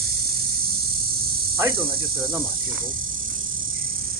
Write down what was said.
还有一种呢，就是勒马听风。